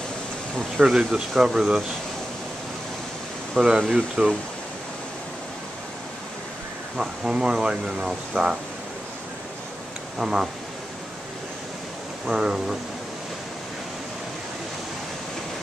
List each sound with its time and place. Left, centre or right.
0.7 s speech: centre
3.5 s speech: centre
7.0 s speech: centre
10.1 s speech: centre
12.3 s speech: centre